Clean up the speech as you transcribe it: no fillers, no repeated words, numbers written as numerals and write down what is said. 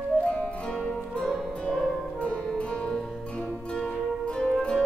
(no speech)